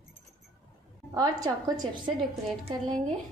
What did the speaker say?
और choco chips से decorate कर लेंगे।